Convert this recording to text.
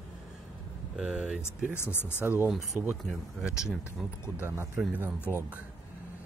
Inspirisan sam sad u ovom subotnjem večernjem trenutku da napravim jedan vlog.